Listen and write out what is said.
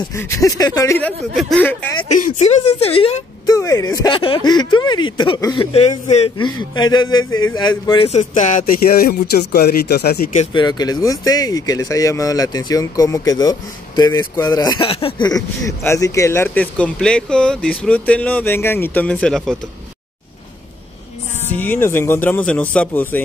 Se me olvida su... Si ves este video, tú eres, tú merito. Entonces, por eso está tejida de muchos cuadritos. Así que espero que les guste y que les haya llamado la atención cómo quedó de descuadrada. Así que el arte es complejo, disfrútenlo, vengan y tómense la foto. Sí, nos encontramos en los sapos.